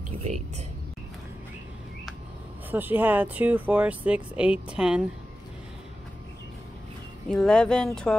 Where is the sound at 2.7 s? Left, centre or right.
Centre.